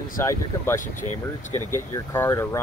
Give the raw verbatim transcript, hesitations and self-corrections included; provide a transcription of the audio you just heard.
Inside your combustion chamber. It's gonna get your car to run.